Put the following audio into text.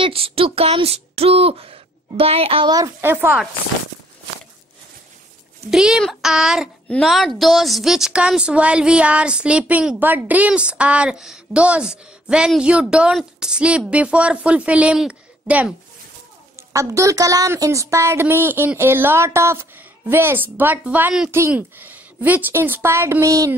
Needs to come true by our efforts. Dreams are not those which comes while we are sleeping, but dreams are those when you don't sleep before fulfilling them. Abdul Kalam inspired me in a lot of ways, but one thing which inspired me